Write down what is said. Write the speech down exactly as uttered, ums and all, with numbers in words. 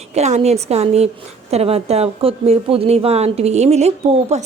ఇక్కడ ఆనియన్స్ కానీ, తర్వాత కొత్తిమీర, పుదీనా ఇలాంటివి ఏమీ లేవు. పోపు.